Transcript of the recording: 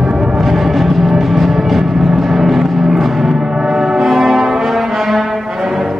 (no speech)